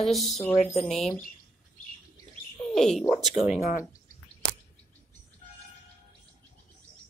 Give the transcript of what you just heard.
I just read the name. Hey, what's going on?